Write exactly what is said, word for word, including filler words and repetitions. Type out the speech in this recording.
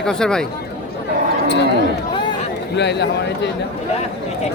কাউসার ভাই।